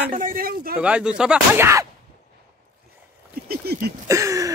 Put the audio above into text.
तो गाइस दूसरा।